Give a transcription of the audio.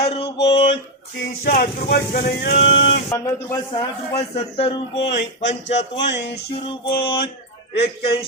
रुपये, 308 रुपये कन्हैया, 50 रुपये, 60 रुपये, 70 रुपये, 75, 80 रुपये, 81.